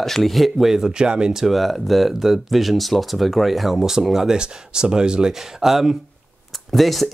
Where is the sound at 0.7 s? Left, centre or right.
Centre.